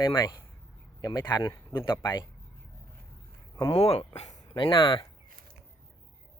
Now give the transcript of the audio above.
ใหม่ ยังไม่ทันรุ่นต่อไป มะม่วง น้อยนา